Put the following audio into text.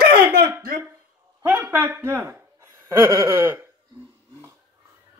Come back.